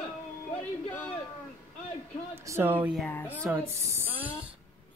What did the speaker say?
So yeah, so it's.